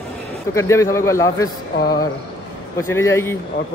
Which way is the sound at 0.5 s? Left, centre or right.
Centre.